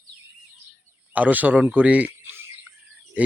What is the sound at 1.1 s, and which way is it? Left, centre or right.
A man's voice, right.